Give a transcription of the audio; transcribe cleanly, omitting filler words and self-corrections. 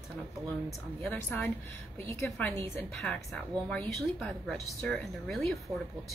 Ton of balloons on the other side, but you can find these in packs at Walmart, usually by the register, and they're really affordable.